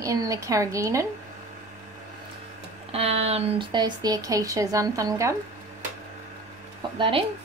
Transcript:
In the carrageenan, and there's the acacia xanthan gum. Pop that in.